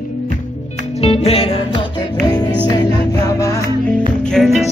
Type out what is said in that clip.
Nena, no te pegues en la cama, que.